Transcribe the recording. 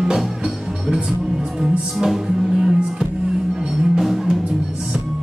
But it's always been a smoke and mirrors game. Anyone will do the same.